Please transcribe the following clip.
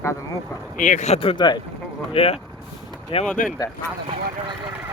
કાં તો મૂકો. એક હાથું થાય. એમાં તો ને થાય.